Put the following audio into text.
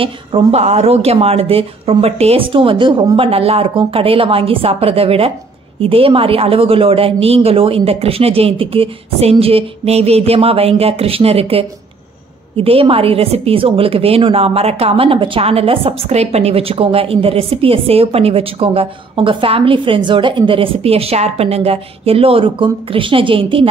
ரொம்ப ஆரோக்கியமானது, ரொம்ப டேஸ்ட்டும் வந்து ரொம்ப நல்லா இருக்கும் கடையில் வாங்கி சாப்பிட்றத விட. இதே மாதிரி அளவுகளோட நீங்களும் இந்த கிருஷ்ண ஜெயந்திக்கு செஞ்சு நெய்வேத்தியமாக வைங்க கிருஷ்ணருக்கு. இதே மாதிரி ரெசிபீஸ் உங்களுக்கு வேணும்னா மறக்காமல் நம்ம சேனலை சப்ஸ்கிரைப் பண்ணி வச்சுக்கோங்க. இந்த ரெசிபியை சேவ் பண்ணி வச்சுக்கோங்க. உங்கள் ஃபேமிலி ஃப்ரெண்ட்ஸோட இந்த ரெசிபியை ஷேர் பண்ணுங்க. எல்லோருக்கும் கிருஷ்ண ஜெயந்தி.